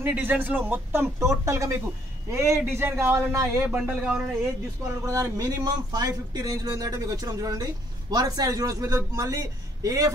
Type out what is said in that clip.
అన్ని డిజైన్స్ లో మొత్తం టోటల్ గా మీకు ఏ డిజైన్ కావాలన్నా, ఏ బండల్ కావాలన్నా, ఏ తీసుకోవాలనుకున్నా కానీ మినిమం 550 రేంజ్ లో ఏంటంటే మీకు వచ్చినాం చూడండి. వర్క్ సైడ్ చూడొచ్చు మీరు. మళ్ళీ ఏ.